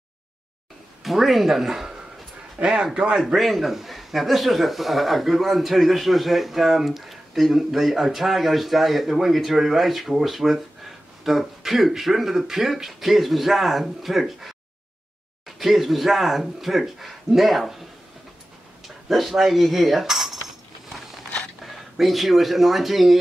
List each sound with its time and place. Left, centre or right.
1.0 s speech: centre
2.6 s speech: right
2.9 s speech: centre
3.3 s speech: centre
19.0 s cutlery: centre
21.9 s speech: centre